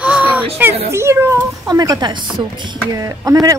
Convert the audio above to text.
It's zero! Oh my god, that's so cute. Oh my god, it